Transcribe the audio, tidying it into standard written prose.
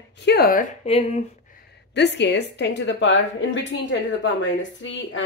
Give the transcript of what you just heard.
Here, in this case, 10 to the power, in between 10 to the power minus 3